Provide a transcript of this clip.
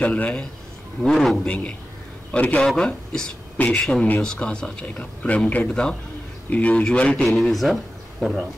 चल रहा है वो रोक देंगे और क्या होगा, स्पेशल न्यूज़ का आ जाएगा, preempted the usual television program.